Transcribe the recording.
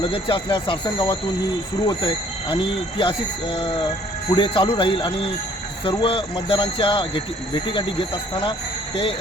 लगतच्या असल्या सारसण गावातून ही सुरू होत आहे आणि ती अशीच पुढे चालू राहील आणि सर्व मतदारांच्या भेटीगाठी घेत असताना ते.